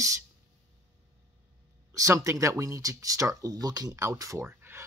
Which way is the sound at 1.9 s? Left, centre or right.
Right.